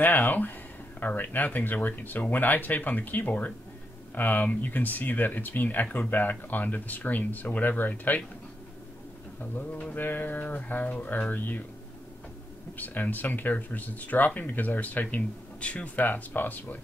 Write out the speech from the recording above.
Now, all right, now things are working. So when I type on the keyboard, you can see that it's being echoed back onto the screen. So whatever I type, hello there, how are you? Oops, and some characters it's dropping because I was typing too fast, possibly.